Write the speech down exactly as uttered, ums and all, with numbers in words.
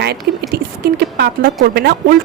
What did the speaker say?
Night cream এটি স্কিনকে পাতলা করবে না, উল্টো।